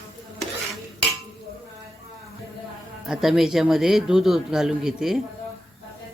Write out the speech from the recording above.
आता मी याच्यामध्ये दूध घालून घेते.